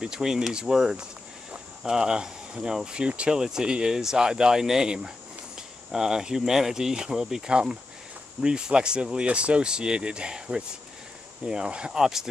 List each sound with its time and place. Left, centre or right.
0.0 s speech: centre